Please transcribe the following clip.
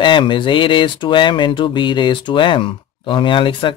M is a raised to m into b raised to m. तो हम यहाँ लिख सकते।